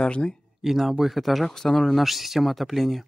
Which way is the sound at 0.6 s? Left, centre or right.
Centre.